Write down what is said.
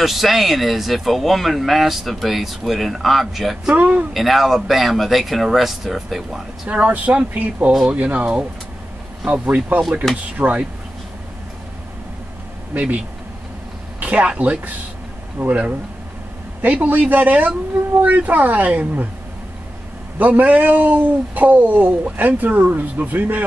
They're saying is if a woman masturbates with an object in Alabama, they can arrest her if they wanted to. There are some people, you know, of Republican stripe, maybe Catholics or whatever, they believe that every time the male pole enters the female